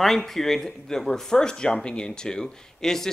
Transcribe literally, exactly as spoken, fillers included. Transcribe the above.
Time period that we're first jumping into is the